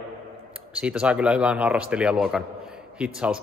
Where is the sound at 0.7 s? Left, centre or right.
Centre.